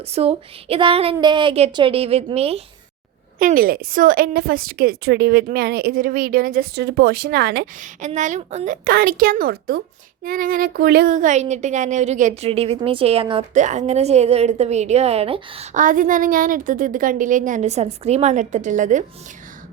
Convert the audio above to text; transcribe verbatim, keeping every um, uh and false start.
So ഇതാണ് എന്റെ get ready with me, കണ്ടില്ലേ? സോ എന്റെ first get ready with me ആണ്. ഇതൊരു വീഡിയോന് ജസ്റ്റ് ഒരു പോർഷനാണ്, എന്നാലും ഒന്ന് കാണിക്കാൻ ഓർത്തു. ഞാനങ്ങനെ കുളിയൊക്കെ കഴിഞ്ഞിട്ട് ഞാൻ ഒരു get ready with me ചെയ്യാൻ ഓർത്ത് അങ്ങനെ ചെയ്ത് എടുത്ത വീഡിയോ ആണ്. ആദ്യം തന്നെ ഞാൻ എടുത്തത് ഇത് കണ്ടില്ലേ, ഞാനൊരു സൺസ്ക്രീമാണ് എടുത്തിട്ടുള്ളത്.